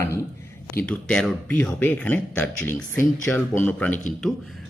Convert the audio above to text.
কিন্তু 13 বি হবে এখানে দার্জিলিং। সেঞ্চাল বন্যপ্রাণী কিন্তু।